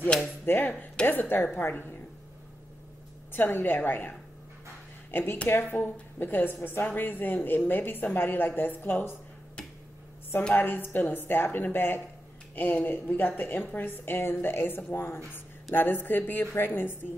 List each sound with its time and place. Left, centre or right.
0.5 s a woman's voice: left
3.3 s a woman's voice: left
10.5 s a woman's voice: left